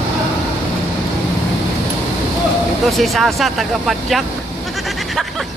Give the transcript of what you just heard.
Ito si Sasa, taga-Padyak.